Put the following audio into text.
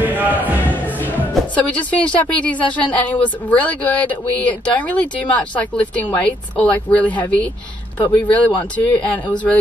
So we just finished our PT session and it was really good. We don't really do much like lifting weights or like really heavy, but we really want to, and it was really